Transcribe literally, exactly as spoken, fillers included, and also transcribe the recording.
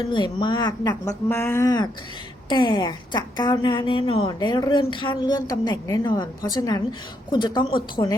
เหนื่อยมากหนักมากๆ แต่จะก้าวหน้าแน่นอนได้เลื่อนขั้นเลื่อนตำแหน่งแน่นอน เพราะฉะนั้นคุณจะต้องอดทน